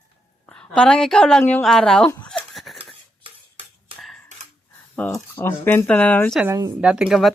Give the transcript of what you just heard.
Parang ikaw lang yung araw. Oh, kwento na naman siya ng dating kabataan.